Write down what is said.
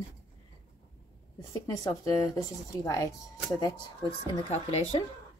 The thickness of this is a 3x8, so that was in the calculation.